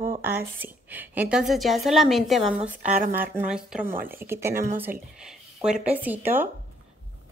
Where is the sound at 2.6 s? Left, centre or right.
Right.